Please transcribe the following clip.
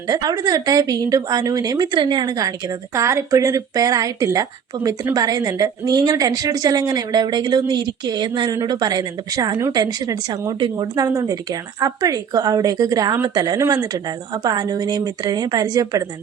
അവിടുന്ന് തൊട്ടേ വീണ്ടും അനുവിനെ മിത്രനെയാണ് കാണിക്കുന്നത്. കാർ ഇപ്പോഴും റിപ്പയർ ആയിട്ടില്ല. അപ്പൊ മിത്രൻ പറയുന്നുണ്ട്, നീ ഇങ്ങനെ ടെൻഷൻ അടിച്ചാൽ എങ്ങനെ, ഇവിടെ എവിടെയെങ്കിലും ഒന്ന് ഇരിക്കേ എന്ന് അനുവിനോട് പറയുന്നുണ്ട്. പക്ഷെ അനു ടെൻഷൻ അടിച്ച് അങ്ങോട്ടും ഇങ്ങോട്ടും നടന്നുകൊണ്ടിരിക്കുകയാണ്. അപ്പോഴേക്കും അവിടേക്ക് ഗ്രാമത്തലവനും വന്നിട്ടുണ്ടായിരുന്നു. അപ്പൊ അനുവിനെയും മിത്രനെയും പരിചയപ്പെടുന്നുണ്ട്.